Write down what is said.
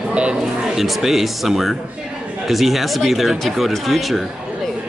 In space somewhere, because he has to be there to go to the future.